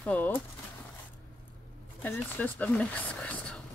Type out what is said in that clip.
Full. And it's just a mixed crystal.